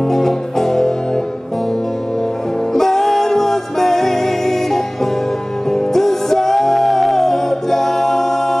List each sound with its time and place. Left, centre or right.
0.0 s music: centre
2.7 s music: centre